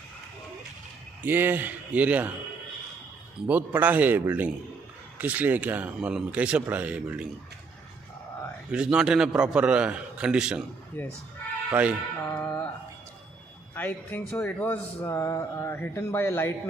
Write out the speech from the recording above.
ये एरिया बहुत पड़ा है ये बिल्डिंग, किस लिए क्या मालूम, कैसे पड़ा है ये building? It is not in a proper condition. Yes. Why? I think so. It was hit by a lightning.